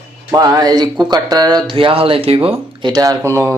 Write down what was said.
মা, এই যে কুকারটা ধুয়া হালাই দিব, এটা আর কোনো।